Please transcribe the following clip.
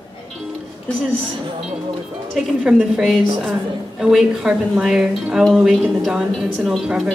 This is taken from the phrase, awake harp and lyre, I will awake in the dawn, and it's an old proverb.